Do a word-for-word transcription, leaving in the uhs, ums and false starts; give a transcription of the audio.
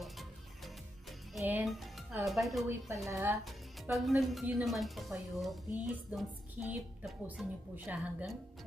And uh, by the way pala, pag nag-view naman po kayo, please don't skip. Tapusin niyo po siya hanggang